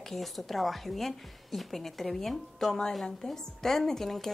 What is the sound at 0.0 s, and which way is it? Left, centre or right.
A woman's voice, centre.